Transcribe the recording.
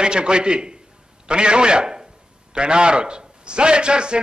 Vičem koji ti. To nije rulja, to je narod. Zaječar se.